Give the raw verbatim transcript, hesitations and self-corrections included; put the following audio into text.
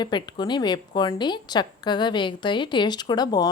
పెట్టుకుని వేపుకోండి, చక్కగా వేగుతాయి, టేస్ట్ కూడా బాగుంటుంది.